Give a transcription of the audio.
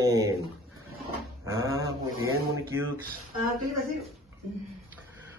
Ah, muy bien, Monique. Ah, ¿qué le iba a decir?